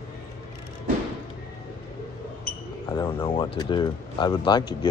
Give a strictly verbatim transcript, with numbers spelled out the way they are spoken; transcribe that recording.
I don't know what to do. I would like to get